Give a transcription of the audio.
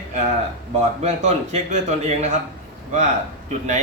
บอร์ดเบื้องต้นเช็คด้วยตนเองนะครับ ว่าจุดไหน